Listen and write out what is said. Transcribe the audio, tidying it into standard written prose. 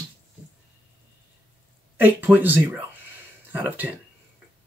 8.0 out of 10.